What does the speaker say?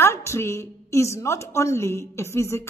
Adultery is not only a physical